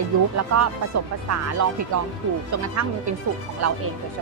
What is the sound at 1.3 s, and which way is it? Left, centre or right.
Speech, right.